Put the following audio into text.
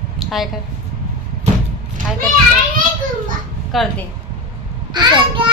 हाय कर, हाय कर, कर दे।